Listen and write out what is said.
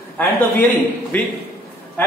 And the wearing.